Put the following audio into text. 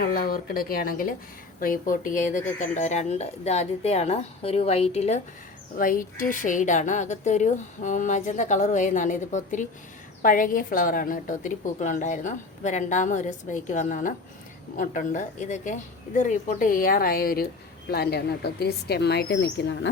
ഉള്ള ഓർക്കിഡൊക്കെ ആണെങ്കിൽ റീപ്പോർട്ട് ചെയ്യുക. ഇതൊക്കെ കണ്ടോ, രണ്ട് ഇത് ആദ്യത്തെയാണ്. ഒരു വൈറ്റ് ഷെയ്ഡാണ്, അകത്തൊരു മജന്ത കളർ വരുന്നതാണ്. ഇതിപ്പോൾ ഒത്തിരി പഴകിയ ഫ്ലവറാണ് കേട്ടോ, ഒത്തിരി പൂക്കളുണ്ടായിരുന്നു. ഇപ്പോൾ രണ്ടാമതൊരു സ്പൈക്ക് വന്നാണ്, മുട്ടുണ്ട്. ഇത് റീപ്പോർട്ട് ചെയ്യാറായ ഒരു പ്ലാന്റാണ് കേട്ടോ, ഒത്തിരി സ്റ്റെമ്മായിട്ട് നിൽക്കുന്നതാണ്.